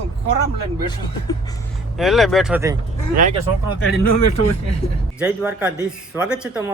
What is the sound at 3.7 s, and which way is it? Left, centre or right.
Speech, left.